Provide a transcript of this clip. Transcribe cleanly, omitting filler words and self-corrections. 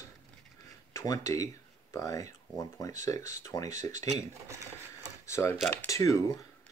20 by 1.6, 2016. So I've got two